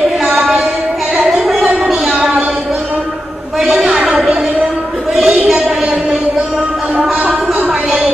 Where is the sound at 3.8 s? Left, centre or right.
Centre.